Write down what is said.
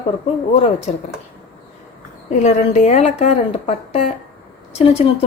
பருப்பு ஊற வச்சுருக்கிறேன். இதில் 2 ஏலக்காய், 2 பட்டை, சின்ன சின்ன.